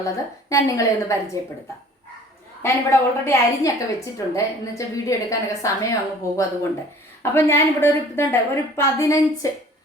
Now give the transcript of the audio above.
ഞാൻ നിങ്ങളെ ഒന്ന് പരിചയപ്പെടുത്താം. ഞാനിവിടെ ഓൾറെഡി അരിഞ്ഞൊക്കെ വെച്ചിട്ടുണ്ട്. എന്ന് വെച്ചാൽ വീഡിയോ എടുക്കാനൊക്കെ സമയം അങ്ങ് പോകും, അതുകൊണ്ട്. അപ്പം ഞാനിവിടെ ഒരു ഇതുണ്ട്, ഒരു 15